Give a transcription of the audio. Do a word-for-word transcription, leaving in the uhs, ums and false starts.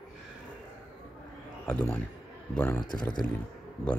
A domani. Buonanotte fratellino. Buonanotte.